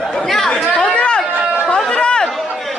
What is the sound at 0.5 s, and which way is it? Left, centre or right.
Chatter, left.